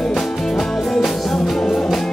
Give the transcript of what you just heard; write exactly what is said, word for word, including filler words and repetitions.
하겠어.